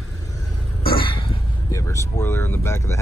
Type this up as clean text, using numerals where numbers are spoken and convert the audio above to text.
You have our spoiler on the back of the